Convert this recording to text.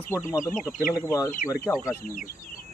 Transport మాత్రం ఒక పిల్లలకి వరకే అవకాశం ఉంది.